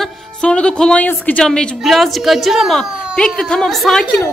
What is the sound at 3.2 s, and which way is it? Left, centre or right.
Speech, left.